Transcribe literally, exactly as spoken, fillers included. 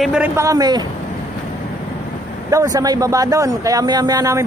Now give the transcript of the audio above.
Delivery pa kami doon sa may baba doon. Kaya maya maya namin.